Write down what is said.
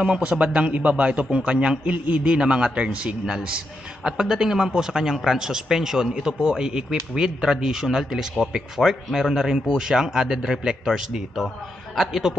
Naman po sa bandang ibaba, ito pong kanyang LED na mga turn signals. At pagdating naman po sa kanyang front suspension, ito po ay equipped with traditional telescopic fork. Mayroon na rin po siyang added reflectors dito. At ito po